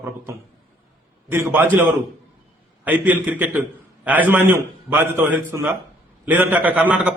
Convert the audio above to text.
ప్రభుత్వం. దీనికి బాధ్యులు ఎవరు? ఐపీఎల్ క్రికెట్ యాజమాన్యం బాధ్యత వహిస్తుందా, లేదంటే అక్కడ కర్ణాటక?